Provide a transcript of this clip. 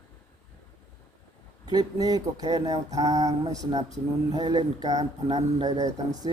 คลิปนี้ก็แค่แนวทางไม่สนับสนุนให้เล่นการพนันใดๆทั้งสิ้น